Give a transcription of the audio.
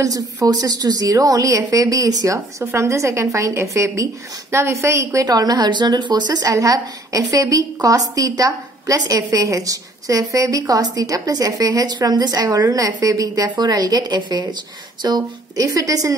Forces to 0, only FAB is here. So from this I can find FAB. Now if I equate all my horizontal forces, I'll have FAB cos theta plus FAH. So FAB cos theta plus FAH. From this I already know FAB, therefore I'll get FAH. So if it is in